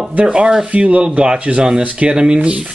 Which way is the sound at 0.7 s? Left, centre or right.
Right.